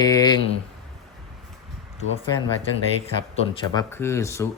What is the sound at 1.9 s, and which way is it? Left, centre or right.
Speech, centre.